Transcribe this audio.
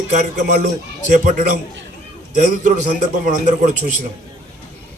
కార్యక్రమాలు చేపట్టడం జరుగుతున్న సందర్భం మనందరూ కూడా చూసినాం.